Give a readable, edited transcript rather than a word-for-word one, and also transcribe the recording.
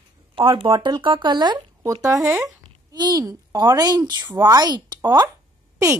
और बॉटल का कलर होता है green, orange, white और पिंक।